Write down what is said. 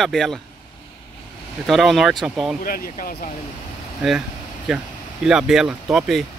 Ilhabela. Litoral Norte de São Paulo. Por ali, aquelas áreas ali. É, aqui ó. Ilhabela, top aí.